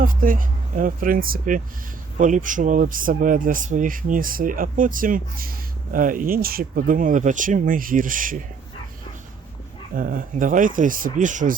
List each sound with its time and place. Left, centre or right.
0.0 s speech: right
9.9 s speech: right